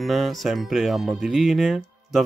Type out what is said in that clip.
sempre a mo' di linee.